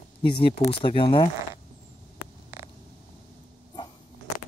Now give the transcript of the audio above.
Nic nie poustawione.